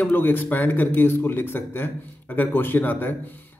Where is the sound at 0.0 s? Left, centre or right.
Left.